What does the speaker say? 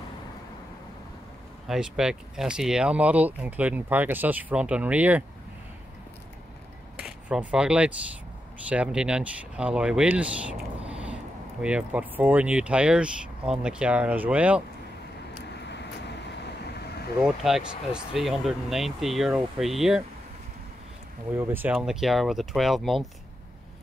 High spec SEL model, including park assist front and rear, front fog lights, 17-inch alloy wheels. We have put 4 new tyres on the car as well. Road tax is €390 per year, and we will be selling the car with a 12-month